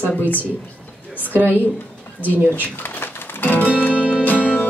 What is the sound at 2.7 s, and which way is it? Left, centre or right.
Music, left.